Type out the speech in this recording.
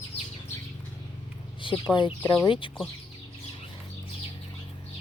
Щипають травичку.